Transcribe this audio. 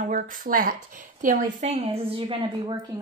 Work flat. The only thing is you're going to be working